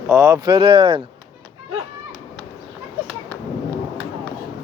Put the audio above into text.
Aferin.